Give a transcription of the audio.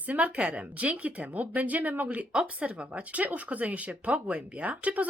Z markerem. Dzięki temu będziemy mogli obserwować, czy uszkodzenie się pogłębia, czy